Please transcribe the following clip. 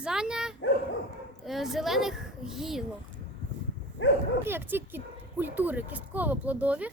Зелених гілок. Як ці культури кістково-плодові.